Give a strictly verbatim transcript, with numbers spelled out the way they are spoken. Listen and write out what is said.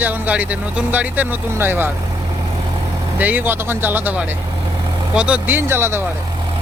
এখন গাড়িতে, নতুন গাড়িতে নতুন ড্রাইভার, দেখি কতক্ষণ চালাতে পারে, কত দিন চালাতে পারে।